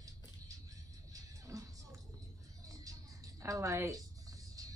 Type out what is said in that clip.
I like.